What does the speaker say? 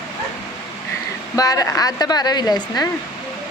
आता 12वीला आहेस ना?